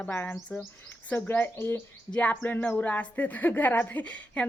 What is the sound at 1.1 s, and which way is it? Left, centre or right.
Speech, left.